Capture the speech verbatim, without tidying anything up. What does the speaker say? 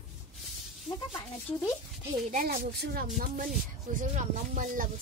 Nếu các bạn là chưa biết thì đây là vườn xương rồng Long Minh. Vườn xương rồng Long Minh là vườn.